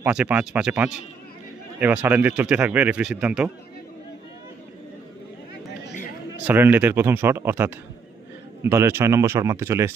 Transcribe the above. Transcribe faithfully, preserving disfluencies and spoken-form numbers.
পাঁচে পাঁচ, পাঁচে পাঁচ। এবার সাডেন ডেথ চলতে থাকবে, রেফারি সিদ্ধান্ত। সাডেন ডেথের প্রথম শট, অর্থাৎ দলের ছয় নম্বর শট মারতে চলে এসেছে।